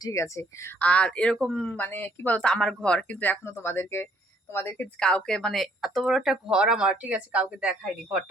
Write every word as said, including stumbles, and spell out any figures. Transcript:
ঠিক আছে। আর এরকম মানে কি বলতো, আমার ঘর কিন্তু এখনো তোমাদেরকে তোমাদেরকে কাউকে মানে এত বড় একটা ঘর আমার, ঠিক আছে, কাউকে দেখাইনি ঘরটা।